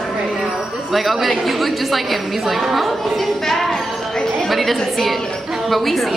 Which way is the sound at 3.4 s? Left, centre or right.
Centre.